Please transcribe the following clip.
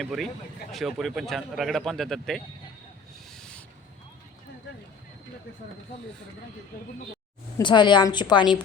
पुरी, शेवपुरी पण छान, रगडा पण देतात ते. झाली आमची पाणी.